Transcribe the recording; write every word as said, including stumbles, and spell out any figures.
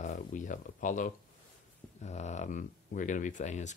Uh, we have Apollo. Um, we're gonna be playing as